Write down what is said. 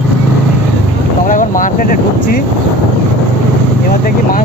তো আমরা এখন মার্কেটে ঢুকছি, এবার দেখি।